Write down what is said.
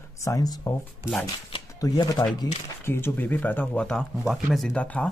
Signs of life. तो ये बताएगी कि जो बेबी पैदा हुआ था वो वाकई में ज़िंदा था।